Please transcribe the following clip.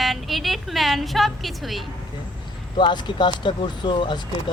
Edit man, সব কিছুই। তো আজকে কাজটা করছো, আজকে।